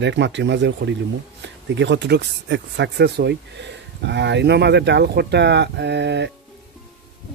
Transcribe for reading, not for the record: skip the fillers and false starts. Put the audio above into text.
Direct মাটির মাঝে করিলিমু, দেখি কতটুকু সাকসেস হয়। আর ইনোর মাঝে ডাল কটা।